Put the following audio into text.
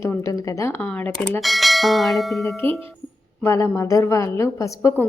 ఉంటుంది కదా, ఆ ఆడపిల్లకి వాళ్ళ మదర్ వాళ్ళు పసుపు.